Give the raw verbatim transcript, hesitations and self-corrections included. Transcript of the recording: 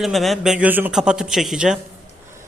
Hemen ben gözümü kapatıp çekeceğim.